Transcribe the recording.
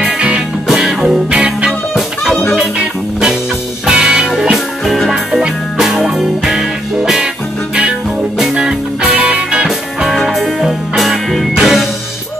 (no speech)